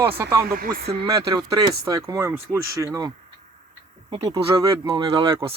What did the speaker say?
Там, допустим, метрів 300, як у моєму случаї, ну тут уже видно недалеко.